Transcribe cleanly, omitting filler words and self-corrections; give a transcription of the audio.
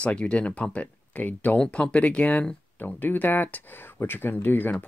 Like you didn't pump it. Okay, don't pump it again. Don't do that. What you're going to do, you're going to